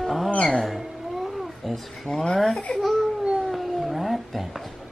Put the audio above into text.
R is for rabbit.